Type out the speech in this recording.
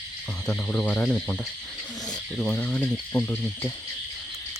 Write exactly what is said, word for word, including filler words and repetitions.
ആ, അതാണ് അവിടെ ഒരു വരാൽ നിൽപ്പുണ്ട്, ഒരു വരാൽ നിൽപ്പുണ്ട്. ഒരു മിനിറ്റ്.